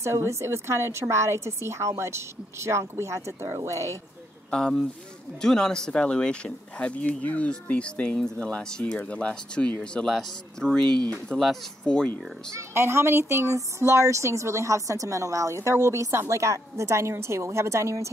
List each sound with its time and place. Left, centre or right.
0.0 s a woman's voice: right
4.5 s speech: centre
10.0 s speech: centre
12.5 s speech: right